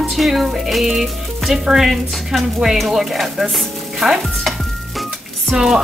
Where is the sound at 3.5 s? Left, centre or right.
Centre.